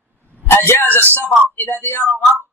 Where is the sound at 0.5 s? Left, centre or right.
Left.